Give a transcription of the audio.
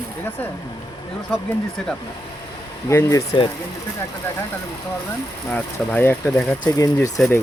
ঠিক আছে, এগুলো সব গেঞ্জির সেট আপনার। গেঞ্জির সেট। গেঞ্জির সেট একটা দেখায় তাহলে বুঝতে পারবেন। আচ্ছা ভাই একটা দেখাচ্ছে গেঞ্জির সেট।